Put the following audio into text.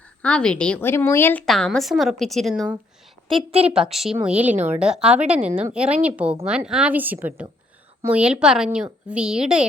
അവിടെ ഒരു മുയൽ താമസമുറപ്പിച്ചിരുന്നു. തിത്തിരി പക്ഷി മുയലിനോട് അവിടെ നിന്നും ഇറങ്ങിപ്പോകുവാൻ ആവശ്യപ്പെട്ടു. മുയൽ പറഞ്ഞു, വീട്.